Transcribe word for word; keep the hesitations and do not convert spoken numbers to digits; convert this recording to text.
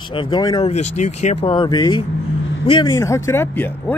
Of going over this new camper R V. We haven't even hooked it up yet. We're